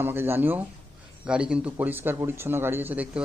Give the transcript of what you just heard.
আমাকে জানিও। গাড়ি কিন্তু পরিষ্কার পরিচ্ছন্ন গাড়ি আছে, দেখতে।